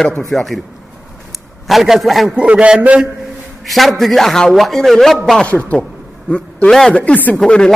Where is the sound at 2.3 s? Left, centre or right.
Centre.